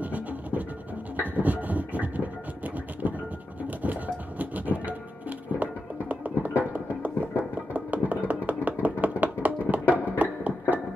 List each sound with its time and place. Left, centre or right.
0.0 s music: right